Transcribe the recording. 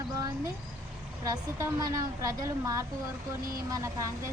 బాగుంది. ప్రస్తుతం మనం ప్రజలు మార్పు కోరుకొని మన కాంగ్రెస్.